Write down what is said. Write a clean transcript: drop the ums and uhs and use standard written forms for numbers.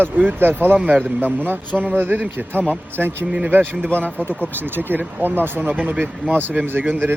Öğütler falan verdim ben buna. Sonra da dedim ki tamam, sen kimliğini ver şimdi bana, fotokopisini çekelim. Ondan sonra bunu bir muhasebemize gönderelim.